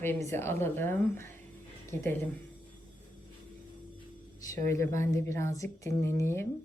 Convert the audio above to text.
Kahvemizi alalım, gidelim. Şöyle ben de birazcık dinleneyim.